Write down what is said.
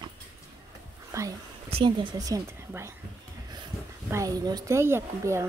Vaya, siéntense, siéntense, vaya. Vaya, y ustedes ya cumplieron.